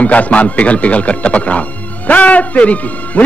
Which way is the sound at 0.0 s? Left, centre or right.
Left.